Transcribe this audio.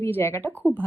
এই জায়গাটা খুব ভালো।